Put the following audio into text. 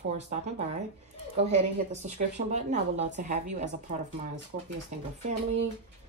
For stopping by. Go ahead and hit the subscription button. I would love to have you as a part of my Scorpio Stinger family.